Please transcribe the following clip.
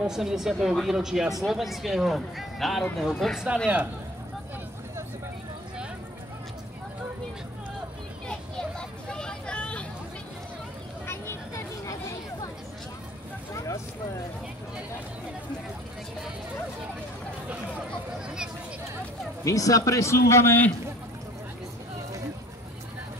80. výročia Slovenského národného povstania. My sa presúvame.